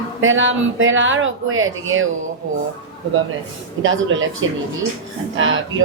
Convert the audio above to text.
ဘယ်လာဘယ်လာကတော့ကိုယ့်ရဲ့တကယ်ကိုဟိုဘယ်လိုပြောမလဲမိသားစုလည်းလည်းဖြစ်နေပြီအာပြီး။